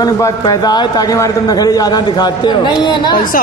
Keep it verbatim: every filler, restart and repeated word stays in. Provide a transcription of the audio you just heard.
के बाद पैसा आए ताकि हमारे तुम नखरे ज्यादा दिखाते हो। नहीं है ना। पैसा।